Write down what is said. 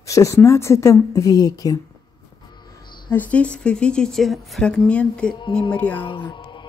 В XVI веке. А здесь вы видите фрагменты мемориала.